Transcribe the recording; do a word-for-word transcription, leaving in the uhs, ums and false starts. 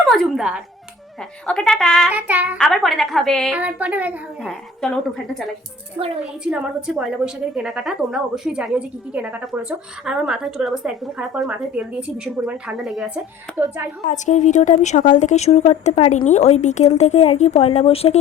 মজুমদার। হ্যাঁ, ওকে, tata. Tata. আবার পরে দেখা হবে। আবার পরে দেখা হবে। হ্যাঁ, চলো ওটো ফ্যানটা চালাই। গরম। এই ছিল আমার হচ্ছে পয়লা বৈশাখের কেনাকাটা। তোমরা অবশ্যই জানিও যে কি কি কেনাকাটা করেছো। আর আমার মাথার চুলের অবস্থা একদমই খারাপ, কারণ মাথায় তেল দিয়েছি, ভীষণ পরিমাণে ঠান্ডা লেগে গেছে। তো যাই হোক, আজকের ভিডিওটা আমি সকাল থেকে শুরু করতে পারিনি, ওই বিকেল থেকে আর কি পয়লা বৈশাখে।